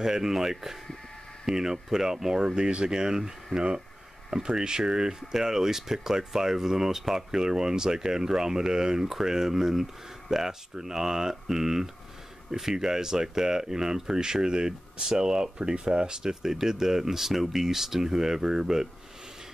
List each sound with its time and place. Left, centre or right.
0.0 s speech: centre